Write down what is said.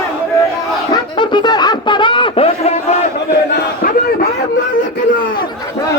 শেখ মুজিবের আস্তানা। আমার ভাই মরল কেন?